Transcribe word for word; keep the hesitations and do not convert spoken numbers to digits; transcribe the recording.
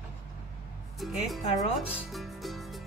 Okay, carrots.